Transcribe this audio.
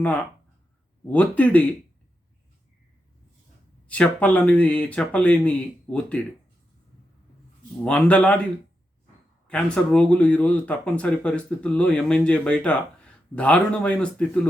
ఒత్తిడి చెప్పలేని ఒత్తిడి. వందలాది క్యాన్సర్ రోగులు ఈరోజు తప్పనిసరి పరిస్థితుల్లో ఎంఎన్జే బయట దారుణమైన స్థితిలో.